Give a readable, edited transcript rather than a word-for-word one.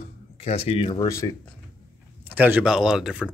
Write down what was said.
Cascade University. Tells you about a lot of different